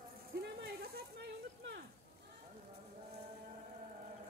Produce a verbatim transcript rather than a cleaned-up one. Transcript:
Sinemayı kapatmayı unutma.